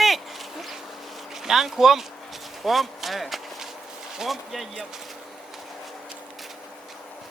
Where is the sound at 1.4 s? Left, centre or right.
Centre.